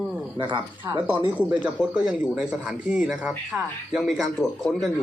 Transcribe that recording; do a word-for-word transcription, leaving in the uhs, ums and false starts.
นะครับ ค่ะ และตอนนี้คุณเบญจพจน์ก็ยังอยู่ในสถานที่นะครับ ค่ะ ยังมีการตรวจค้นกันอยู่